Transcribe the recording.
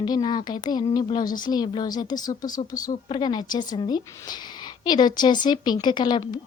నాకైతే అన్ని బ్లౌజెస్లో ఈ బ్లౌజ్ అయితే సూపర్ సూపర్ సూపర్గా నచ్చేసింది. ఇది వచ్చేసి పింక్ కలర్.